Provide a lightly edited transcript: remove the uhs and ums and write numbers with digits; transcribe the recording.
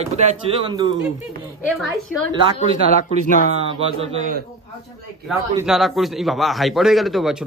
কোথায় যাচ্ছিস বন্ধু? এ ভাই শোন, রাগ করিস না, রাগ করিস না, বস বস বস। রাগ করিস না, রাগ করিস না। এই বাবা হাইপার হয়ে গেল তো। ছোট।